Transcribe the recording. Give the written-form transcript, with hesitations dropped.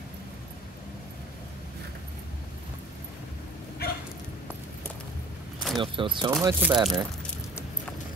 You'll feel so much better.